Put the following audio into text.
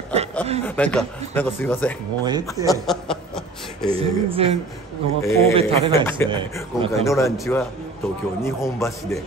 なんかすいません。もうええって。全然神戸垂れないですね。今回のランチは東京日本橋で。